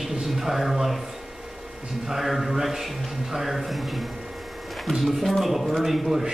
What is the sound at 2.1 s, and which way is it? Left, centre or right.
A man's voice, centre.